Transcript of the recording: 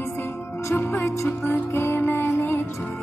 से छुप छुप के मैंने।